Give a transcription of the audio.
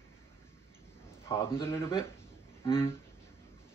Hardened a little bit.